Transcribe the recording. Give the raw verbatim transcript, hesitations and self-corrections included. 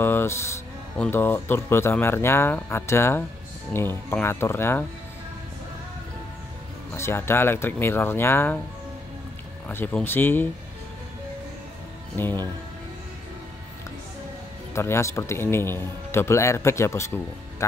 Terus untuk turbo timernya ada, nih pengaturnya masih ada, electric mirrornya masih fungsi. Nih ternyata seperti ini, double airbag ya bosku.